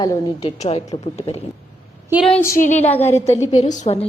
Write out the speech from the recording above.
డెట్రాయిట్లో పుట్టి పెరిగింది. హీరోయిన్ శ్రీలీల గారి తల్లి పేరు స్వర్ణ.